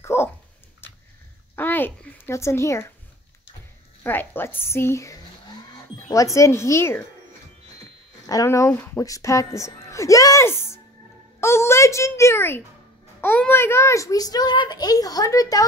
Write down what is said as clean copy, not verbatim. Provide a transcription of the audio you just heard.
Cool. Alright, what's in here? Alright, let's see what's in here. I don't know which pack this. Yes! A legendary! Oh my gosh, we still have 800,000.